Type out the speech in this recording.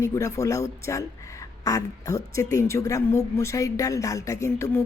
গুঁড়া পোলাও চাল, আর হচ্ছে 300 গ্রাম মুগ মুসাইর ডাল। ডালটা কিন্তু মুগ।